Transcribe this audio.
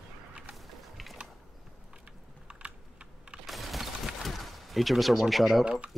Each of us are one shot out.